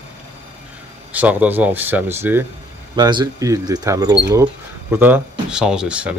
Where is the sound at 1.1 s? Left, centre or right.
Centre.